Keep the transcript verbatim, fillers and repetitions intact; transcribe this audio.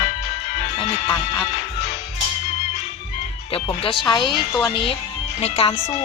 ไม่มีตังค์อัพ เดี๋ยวผมจะใช้ตัวนี้ในการสู้